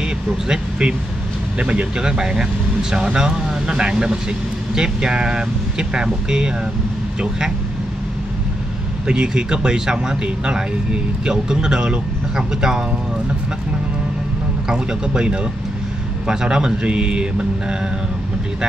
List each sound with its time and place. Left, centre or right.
0.5 s speech: centre
9.0 s speech: centre
14.7 s speech: centre